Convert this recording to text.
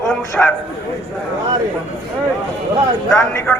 ওম sir, যার নিকট।